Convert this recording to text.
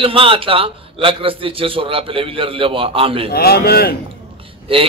Le maatla la Kriste Jesu re rapela ebile re leboga. Amen. Amen.